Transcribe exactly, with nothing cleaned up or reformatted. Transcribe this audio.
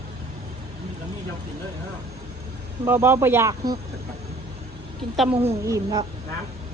มีแล้วมีเรากินเลยนะ บ่บ่บ่อยาก กินตำบักหุ่งอิ่มแล้ว น้ำ